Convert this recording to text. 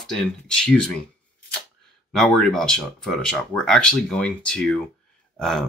Excuse me, not worried about Photoshop. We're actually going to